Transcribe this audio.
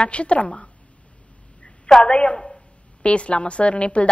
நட்சத்திரமா? சதயம். பேசலாமா சார்? இணைப்பில்.